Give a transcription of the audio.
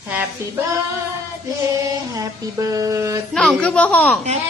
Happy birthday, Happy birthday. ນ້ອງຄືບໍ່ຮ້ອງ?